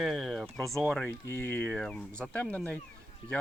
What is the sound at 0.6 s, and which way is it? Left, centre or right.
Speech, centre.